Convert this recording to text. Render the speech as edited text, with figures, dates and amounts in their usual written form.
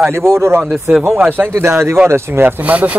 علی برد و راند سوم قشنگ تو در دیوار داشتیم می‌رفتیم. من داشتم.